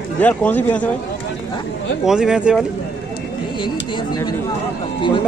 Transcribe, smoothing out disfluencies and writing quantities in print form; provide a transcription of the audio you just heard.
यार कौन सी भैंस है भाई, कौन सी भैंस है वाली?